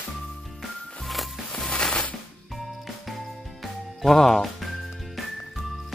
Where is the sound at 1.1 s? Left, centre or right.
Centre.